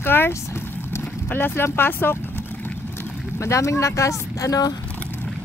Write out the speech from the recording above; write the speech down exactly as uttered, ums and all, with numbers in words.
Cars. Wala silang pasok. Madaming nakas, ano,